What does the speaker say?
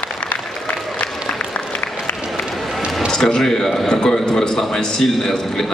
Скажи, а какое твое самое сильное заклинание?